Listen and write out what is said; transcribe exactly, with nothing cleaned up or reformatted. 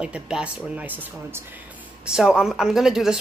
Like the best or nicest ones. So I'm, I'm gonna do this.